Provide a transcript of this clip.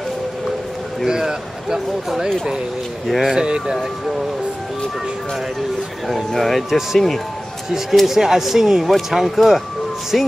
The old lady say that you speak Chinese. Oh, no, I just singing. She say I singing，我唱歌，sing.